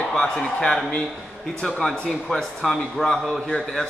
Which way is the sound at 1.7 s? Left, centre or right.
Centre.